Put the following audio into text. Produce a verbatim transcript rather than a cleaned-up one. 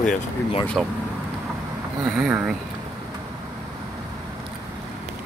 Yes, even more so. Mm-hmm.